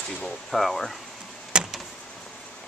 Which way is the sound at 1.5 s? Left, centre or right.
Centre.